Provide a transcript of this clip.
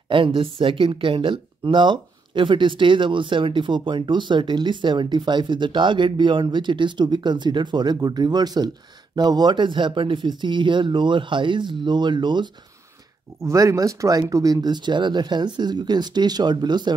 and this second candle. Now, if it stays above 74.2, certainly 75 is the target beyond which it is to be considered for a good reversal. Now, what has happened, if you see here, lower highs, lower lows, very much trying to be in this channel, and hence you can stay short below